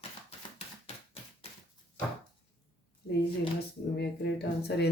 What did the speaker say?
Please universe, give me accurate answer.